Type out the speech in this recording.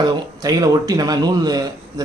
தையலை ஒட்டி நம்ம நூல் இந்த.